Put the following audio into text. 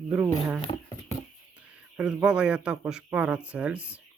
Друге. Придбала я також Парацельс.